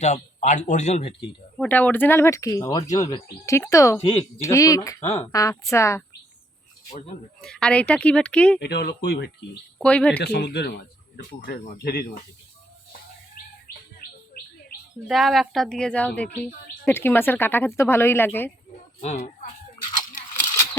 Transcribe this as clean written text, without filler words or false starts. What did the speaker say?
এটা আর অরিজিনাল ভেটকি এটা। ওটা অরিজিনাল ভেটকি? অরিজিনাল ভেটকি। ঠিক তো? ঠিক, জিজ্ঞাসা ঠিক। করো না। হ্যাঁ। আচ্ছা। অরিজিনাল ভেটকি। আর এটা কি ভেটকি? এটা হলো কই ভেটকি। এটা কই ভেটকি? সমুদ্রের মাছ, এটা পুকুরের মাছ, ঝেড়ির মাছ এটা। দাও একটা দিয়ে যাও দেখি। ভেটকি মাছের কাটা খেতে তো ভালোই লাগে। হ্যাঁ।